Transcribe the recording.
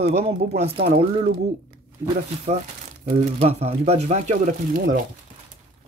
Vraiment beau pour l'instant. Alors le logo de la FIFA, enfin du badge vainqueur de la Coupe du Monde. Alors.